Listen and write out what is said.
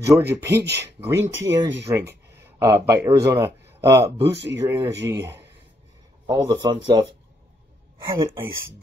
Georgia Peach Green Tea Energy Drink by Arizona. Boost your energy. All the fun stuff. Have an ice.